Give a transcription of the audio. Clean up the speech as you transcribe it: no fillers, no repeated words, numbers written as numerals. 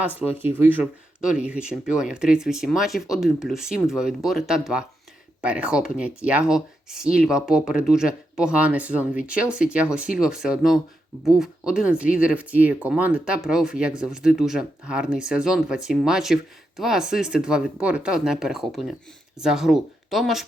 Який вийшов до Ліги Чемпіонів. 38 матчів, 1 плюс 7, 2 відбори та 2 перехоплення. Тяго Сільва, попри дуже поганий сезон від Челсі, Тяго Сільва все одно був один із лідерів тієї команди та провів, як завжди, дуже гарний сезон. 27 матчів, 2 асисти, 2 відбори та одне перехоплення за гру. Томаш.